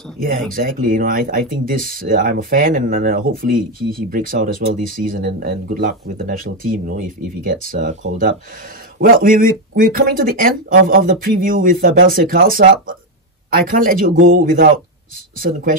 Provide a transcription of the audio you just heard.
Yeah, exactly. You know, I think this, I'm a fan, and hopefully he breaks out as well this season, and good luck with the national team, you know, if he gets called up. Well, we're coming to the end of the preview with Belse Khalsa. I can't let you go without certain questions.